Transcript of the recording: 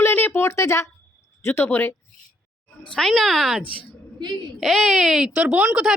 খুলে নিয়ে পড়তে যা, জুতো পরে। সাইনাজ, এই তোর বোন কোথায়?